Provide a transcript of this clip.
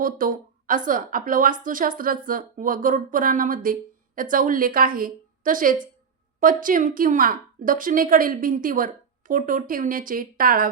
होतो असं आपलं वास्तुशास्त्राचं व गरुड पुराणामध्ये याचा उल्लेख आहे. तसेच पश्चिम किंवा दक्षिणेकडील भिंतीवर फोटो ठेवण्याचे टाळावे.